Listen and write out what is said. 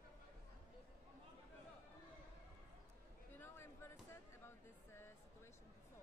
You know, I'm very sad about this situation before.